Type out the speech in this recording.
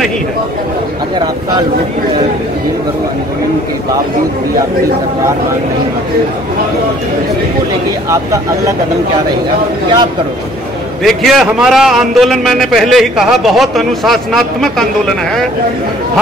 नहीं है। अगर आपका लोग जेल भरो आंदोलन के बावजूद भी आपकी सरकार मांग नहीं मानती, तो इसको लेके आपका अगला कदम क्या रहेगा, क्या आप करोगे? देखिए, हमारा आंदोलन मैंने पहले ही कहा बहुत अनुशासनात्मक आंदोलन है।